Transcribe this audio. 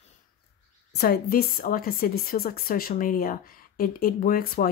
So this, like I said, this feels like social media. It works while